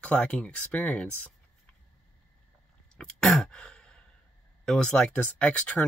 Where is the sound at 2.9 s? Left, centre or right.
Centre.